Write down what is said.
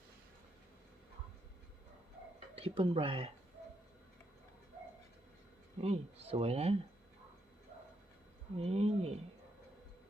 Triple Rare นี่สวยนะ นี่